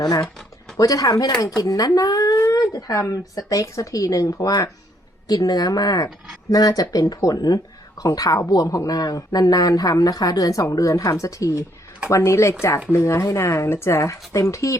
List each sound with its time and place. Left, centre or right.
0.0 s speech: left
2.4 s speech: left
5.3 s speech: left
6.1 s speech: centre
6.5 s speech: left